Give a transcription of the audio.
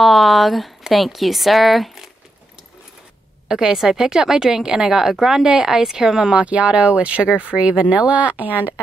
Thank you, sir. Okay, so I picked up my drink and I got a grande iced caramel macchiato with sugar-free vanilla and